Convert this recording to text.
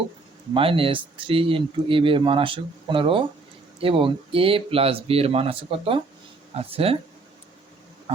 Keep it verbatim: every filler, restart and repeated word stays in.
Minus three into A B এর মান আসে পনেরো এবং এ প্লাস বি এর মান আছে কত আছে?